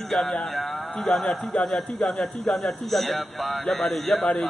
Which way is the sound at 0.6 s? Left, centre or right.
Centre.